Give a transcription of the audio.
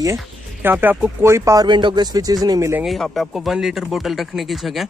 यहाँ पे आपको कोई पावर विंडो के स्विचेस नहीं मिलेंगे। यहाँ पे आपको 1 लीटर बोतल रखने की जगह।